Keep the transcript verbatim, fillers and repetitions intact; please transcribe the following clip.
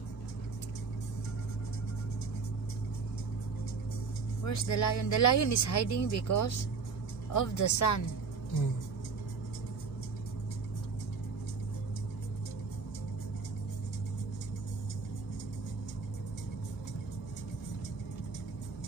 Where's the lion? The lion is hiding because of the sun. Mm.